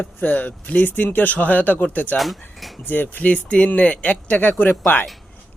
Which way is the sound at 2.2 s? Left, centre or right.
Centre.